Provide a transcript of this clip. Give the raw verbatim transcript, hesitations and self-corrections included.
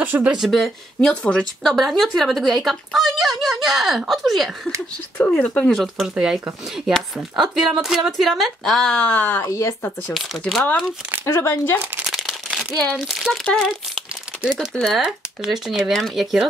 Zawsze wybrać, żeby nie otworzyć. Dobra, nie otwieramy tego jajka. O nie, nie, nie! Otwórz je! Żartuję, no pewnie, że otworzę to jajko. Jasne. Otwieramy, otwieramy, otwieramy. A, jest to, co się spodziewałam, że będzie. Więc Flat Pets. Tylko tyle, że jeszcze nie wiem, jaki